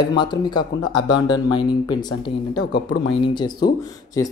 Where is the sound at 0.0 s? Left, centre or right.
Centre.